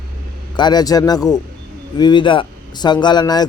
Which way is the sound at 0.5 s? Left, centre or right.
Centre.